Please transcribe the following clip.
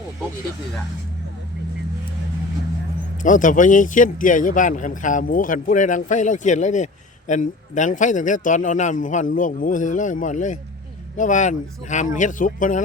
60 นี่ล่ะ เอาถ้าพ่อใหญ่เคียนเตี้ยอยู่บ้าน คันฆ่าหมู คันผู้ใดดังไฟ ลาวเคียนเลยนี่ อันดังไฟตั้งแต่ตอนเอาน้ำฮ้อนลวกหมูซื่อเลย ม่อนเลย ลาวว่าห้ามเฮ็ดสุกพะนะ